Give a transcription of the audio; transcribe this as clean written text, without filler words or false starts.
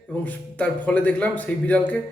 এবং তার ফলে দেখলাম সেই বিড়ালকে।